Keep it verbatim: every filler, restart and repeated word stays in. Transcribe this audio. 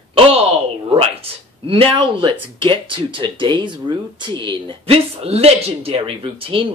All right, now let's get to today's routine. This legendary routine.